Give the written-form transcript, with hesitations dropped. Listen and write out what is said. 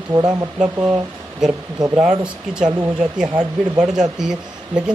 थोड़ा मतलब घबराहट उसकी चालू हो जाती है, हार्ट बीट बढ़ जाती है, लेकिन।